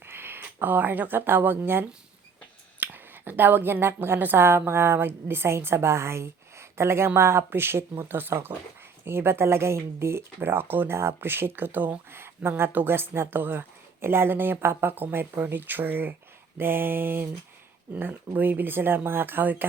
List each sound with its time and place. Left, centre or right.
0.0 s speech: right
2.8 s a woman's voice: right